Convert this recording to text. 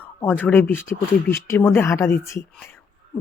অঝরে বৃষ্টি পড়ছে, বৃষ্টির মধ্যে হাঁটা দিচ্ছি।